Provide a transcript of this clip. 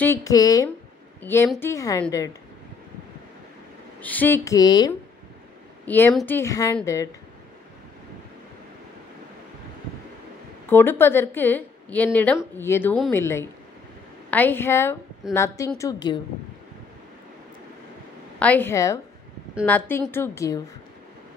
She came empty handed. She came empty handed. கொடுப்பதற்கு என்னிடம் எதுவும் இல்லை. I have nothing to give. I have nothing to give.